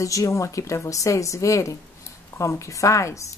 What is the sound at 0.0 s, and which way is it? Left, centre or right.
Speech, left.